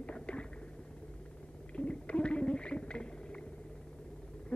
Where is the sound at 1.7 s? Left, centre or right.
Left.